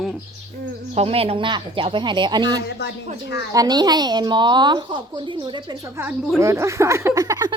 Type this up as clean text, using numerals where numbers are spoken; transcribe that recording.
ของแม่น้องนาฏจะเอาไปให้แล้ว อันนี้ ให้ไอ้หมอ ขอบคุณที่หนูได้เป็นสะพานบุญ เออ